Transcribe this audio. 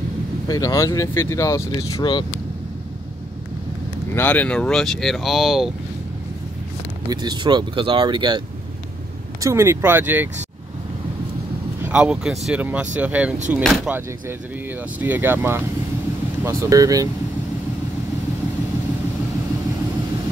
Paid $150 for this truck. Not in a rush at all with this truck because I already got too many projects. I would consider myself having too many projects as it is. I still got my Suburban.